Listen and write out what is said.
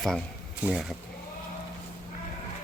ฟังเนี่ยครับ